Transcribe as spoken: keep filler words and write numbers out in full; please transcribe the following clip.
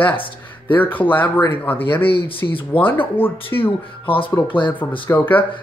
They're collaborating on the M A H C's one or two hospital plan for Muskoka.